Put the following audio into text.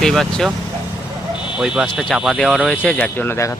দেখতেই পাচ্ছ ওই পাশটা চাপা দেওয়া রয়েছে, যার জন্য দেখাতে।